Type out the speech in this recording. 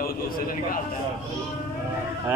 اوہ دوسرے نے گھلتا۔